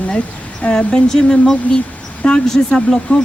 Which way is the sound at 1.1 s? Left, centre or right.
Centre.